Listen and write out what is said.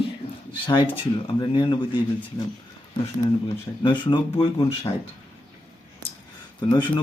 60 ছিল, আমরা 99 দিয়ে ফেলছিলাম। 999 গুণ 60, 990 গুণ 60। তো 990।